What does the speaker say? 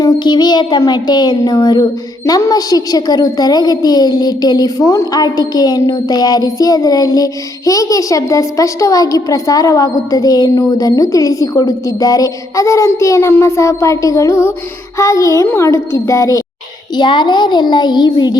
ಕಿವಿಯ ತಮಟೆ ಎನ್ನುವರು. ನಮ್ಮ ಶಿಕ್ಷಕರು ತರಗತಿಯಲ್ಲಿ ಟೆಲಿಫೋನ್ ಆಟಿಕೆಯನ್ನು ತಯಾರಿಸಿ ಅದರಲ್ಲಿ ಹೇಗೆ ಶಬ್ದ ಸ್ಪಷ್ಟವಾಗಿ ಪ್ರಸಾರವಾಗುತ್ತದೆ ಎನ್ನುವುದನ್ನು ತಿಳಿಸಿಕೊಡುತ್ತಿದ್ದಾರೆ. ಅದರಂತೆಯೇ ನಮ್ಮ ಸಹಪಾಠಿಗಳು ಹಾಗೆಯೇ ಮಾಡುತ್ತಿದ್ದಾರೆ. ಯಾರ್ಯಾರೆಲ್ಲ ಈ ವಿಡಿಯೋ.